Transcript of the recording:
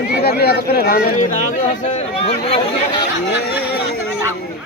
এতক্ষণে রান।